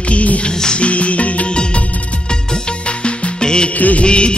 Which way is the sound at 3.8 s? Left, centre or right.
Left.